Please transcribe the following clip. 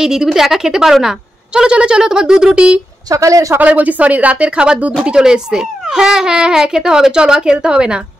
এই দি, তুমি তো একা খেতে পারো না, চলো চলো চলো, তোমার দুধ রুটি সকালে, সকালে বলছি সরি, রাতের খাবার দুধ রুটি চলে এসেছে। হ্যাঁ হ্যাঁ হ্যাঁ খেতে হবে, চলো আর খেলতে হবে না।